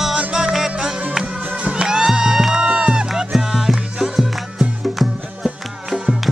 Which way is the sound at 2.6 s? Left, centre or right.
Right.